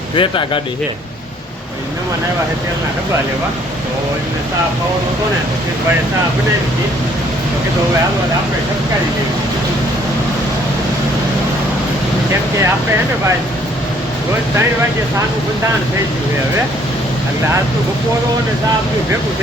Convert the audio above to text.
Creta ગાડી છે. મહેમાન આવ્યા છે તેલના ડબ્બા લેવા, તો એમને ચા પાવાનો હતો ને, તો શેઠભાઈએ ચા બનાવી હતી, તો કીધું હવે હાલો આપણે ઠપકારી લેવી, કેમ કે આપણે હે ને ભાઈ રોજ 3 વાગે ચાનું બંધારણ થઈ ગયું છે હવે. એટલે આજ તો બપોરો અને ચા બધું ભેગું.